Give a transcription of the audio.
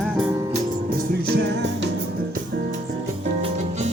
Без причин.